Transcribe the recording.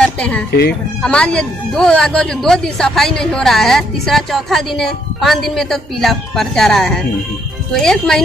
करते हैं। ठीक। हमारे ये अगर जो 2 दिन सफाई नहीं हो रहा है, तीसरा चौथा दिन है, 5 दिन में तो पीला पड़ जा रहा है। तो एक महीना।